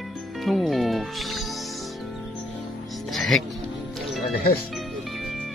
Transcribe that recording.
Strike. Guys.